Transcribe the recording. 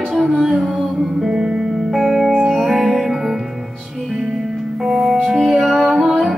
알잖아요. 살고 싶지 않아요.